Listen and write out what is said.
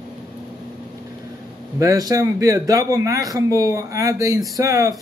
Hashem will be a double Nachamu ad Ein Sof.